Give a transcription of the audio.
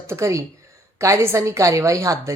કરી કાયદેસરની કાર્યવાહી હાથ ધરી.